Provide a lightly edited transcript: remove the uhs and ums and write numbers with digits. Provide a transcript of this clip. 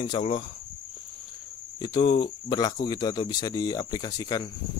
Insya Allah itu berlaku gitu atau bisa diaplikasikan.